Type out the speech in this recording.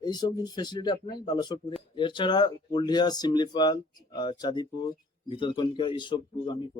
এইসব জিনিস ফেসিলিটি আপনি বালেশ্বর ট্যুরে। এছাড়া কুলডিহা, সিমলিপাল, চাঁদিপুর, ভিতরকণিকা এইসব ট্যুর আমি।